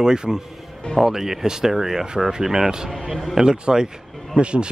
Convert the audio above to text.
Away from all the hysteria for a few minutes. It looks like Mission